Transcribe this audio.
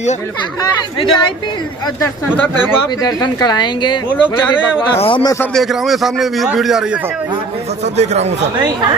है। दर्शन कराएंगे। वो लोग जा रहे हैं। हाँ मैं सब देख रहा हूँ, ये सामने भीड़ जा रही है, सब देख रहा हूँ सब।